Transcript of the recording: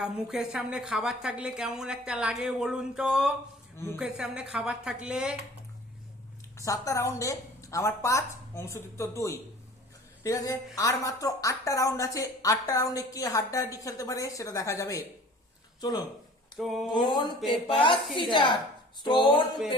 মুখের সামনে খাবার থাকলে কেমন একটা লাগে বলুন তো? মুখের সামনে খাবার থাকলে। 7টা রাউন্ডে আমার 5, অংশুদীপ্ত 2। ঠিক আছে, আর মাত্র 8টা রাউন্ড আছে। 8টা রাউন্ডে কে হাড্ডাহাড্ডি খেলতে পারে সেটা দেখা যাবে। চলুন। Stone paper scissor, stone.